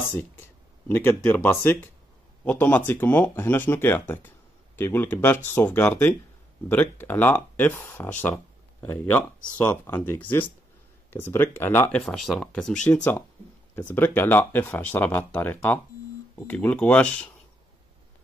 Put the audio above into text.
Basic. ملي كدير basic، automatiquement هنا شنو كيعطيك؟ كيقول لك باش ت sauvegarder برك على F 10. ها هي save and exit، كتبرك على F 10، كتمشي انت كتبرك على F 10 بهذه الطريقة، وكيقول لك واش.